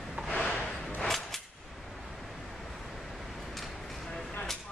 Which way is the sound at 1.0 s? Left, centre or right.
Centre.